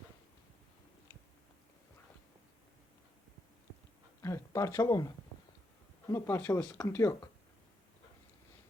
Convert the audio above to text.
Evet, parçala onu. Onu parçala, sıkıntı yok.